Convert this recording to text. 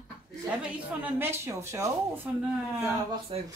We hebben iets van een mesje of zo? Of een, Ja, wacht even.